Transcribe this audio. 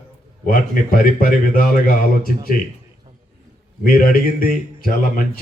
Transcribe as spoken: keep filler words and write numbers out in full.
వాటిని పరిపరి విధాలుగా ఆలోచించి మీరు అడిగింది చాలా మంచి.